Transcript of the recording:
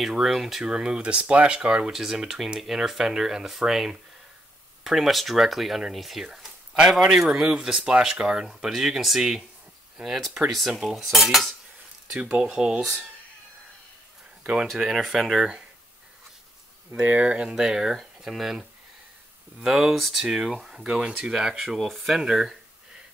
Need room to remove the splash guard, which is in between the inner fender and the frame, pretty much directly underneath here. I have already removed the splash guard, but as you can see, it's pretty simple. So these two bolt holes go into the inner fender there and there, and then those two go into the actual fender.